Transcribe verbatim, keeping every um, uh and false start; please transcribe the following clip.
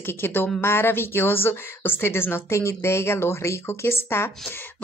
Que quedó maravilloso, ustedes no tienen idea lo rico que está.